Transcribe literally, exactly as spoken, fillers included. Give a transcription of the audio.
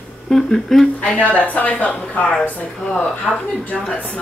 Mm-mm-mm. I know, that's how I felt in the car. I was like, oh, how can a donut smell